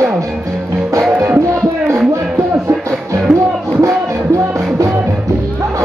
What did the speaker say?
Хлопаем в ладоши. Хлоп, хлоп, хлоп, хлоп.